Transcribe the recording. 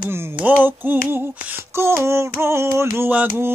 Okwu koro Olúwagun.